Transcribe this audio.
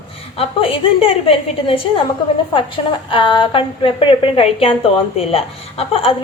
അപ്പോൾ ഇതിന്റെ ഒരു ബെനിഫിറ്റ് എന്ന് വെച്ചാൽ നമുക്ക് പിന്നെ ഭക്ഷണം എപ്പോഴും എപ്പോഴും കഴിക്കാൻ തോന്നത്തില്ല. അപ്പോൾ അതിൽ.